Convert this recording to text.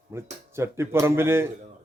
നമ്മൾ ചട്ടിപ്പറമ്പിൽ.